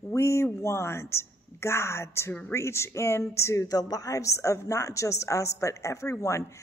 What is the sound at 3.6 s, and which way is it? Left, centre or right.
A woman's voice, left.